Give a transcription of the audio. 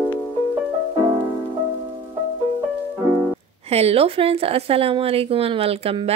Hello friends, Assalamu alaikum and welcome back.